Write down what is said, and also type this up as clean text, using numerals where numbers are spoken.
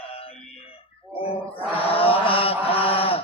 Musāvādā